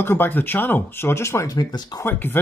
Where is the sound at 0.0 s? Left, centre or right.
Left.